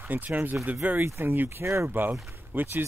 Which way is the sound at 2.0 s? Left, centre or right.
Right.